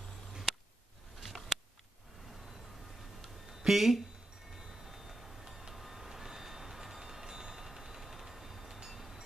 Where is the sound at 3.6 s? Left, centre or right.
Centre.